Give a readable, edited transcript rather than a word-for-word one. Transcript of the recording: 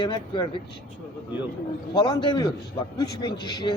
Yemek verdik falan demiyoruz. Bak 3000 kişiye.